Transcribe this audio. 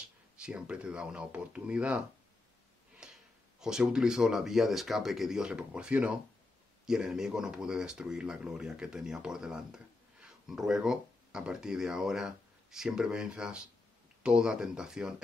Siempre te da una oportunidad. José utilizó la vía de escape que Dios le proporcionó y el enemigo no pudo destruir la gloria que tenía por delante. Ruego, a partir de ahora, siempre venzas toda tentación.